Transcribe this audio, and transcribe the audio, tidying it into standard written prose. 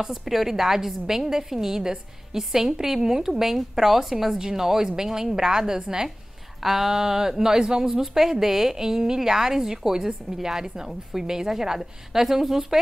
Nossas prioridades bem definidas e sempre muito bem próximas de nós, bem lembradas, né? Nós vamos nos perder em milhares de coisas. Milhares não, fui bem exagerada. Nós vamos nos